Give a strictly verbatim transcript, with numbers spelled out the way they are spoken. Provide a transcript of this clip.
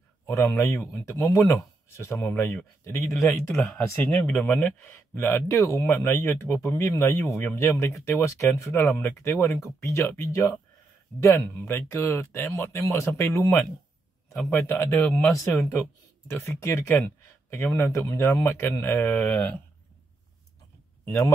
orang Melayu untuk membunuh sesama Melayu. Jadi kita lihat itulah hasilnya bila mana bila ada umat Melayu atau pemimpin Melayu yang berjaya mereka tewaskan, sudahlah mereka tewas dengan pijak-pijak dan mereka tembak-tembak sampai lumat, sampai tak ada masa untuk untuk fikirkan bagaimana untuk menyelamatkan uh, menyelamatkan.